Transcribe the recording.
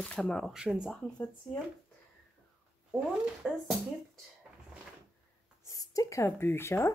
Kann man auch schön Sachen verzieren. Und es gibt Stickerbücher.